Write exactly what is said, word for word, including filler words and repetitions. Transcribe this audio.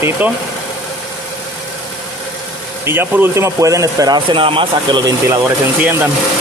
Y ya por último pueden esperarse nada más a que los ventiladores se enciendan.